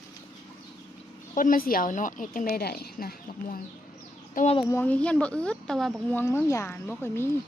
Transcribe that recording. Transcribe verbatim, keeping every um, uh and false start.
คนมันสิเอาเนาะเฮ็ดจังไดได้นะบักม่วง แต่ว่าบักม่วงอยู่เฮียนบ่อึดแต่ว่าบักม่วงเมืองยานบ่ค่อยมี